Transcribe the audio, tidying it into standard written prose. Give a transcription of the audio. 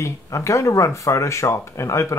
I'm going to run Photoshop and open